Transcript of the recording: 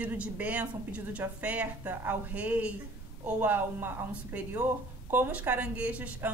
De bênção, um pedido de oferta ao rei ou a um superior, como os caranguejos